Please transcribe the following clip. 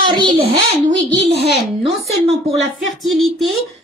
Ilhan, wigi lhan, non seulement pour la fertilité.